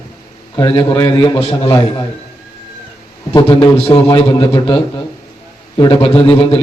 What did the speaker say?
കഴിഞ്ഞ കുറേയധികം വർഷങ്ങളായി അപ്പൂപ്പന്റെ ഉത്സവവുമായി ബന്ധപ്പെട്ട് ഇവിടെ ഭദ്രദീപം.